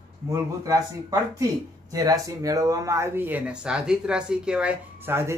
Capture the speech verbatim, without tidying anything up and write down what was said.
મૂળભૂત રાશિ પરથી જે રાશિ મેળવવામાં આવી એને સાધિત રાશિ કહેવાય. સાધિત.